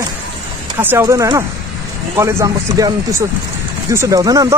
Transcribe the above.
खासै आउँदैन होइन, कलेज जानुपर्छ बिहान, दिउँसो भ्याउँदैन नि त।